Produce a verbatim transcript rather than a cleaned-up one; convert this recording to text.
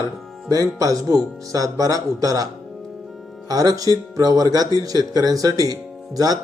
Bank passbook, सातबारा उतारा. आरक्षित प्रवर्गातील शेतकऱ्यांसाठी जात.